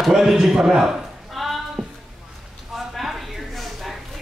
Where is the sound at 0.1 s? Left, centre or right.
Centre.